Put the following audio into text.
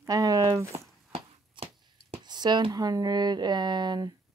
I have 700 and.